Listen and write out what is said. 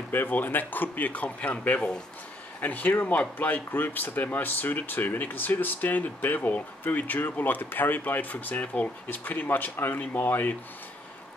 Bevel, and that could be a compound bevel. And here are my blade groups that they're most suited to. And you can see the standard bevel, very durable, like the parry blade for example, is pretty much only my